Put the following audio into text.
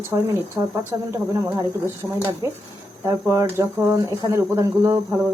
6 minute, 5-6 minute হবে না মনে হয়, একটু বেশি সময় লাগবে। তারপর যখন এখানের উপাদানগুলো ভালোভাবে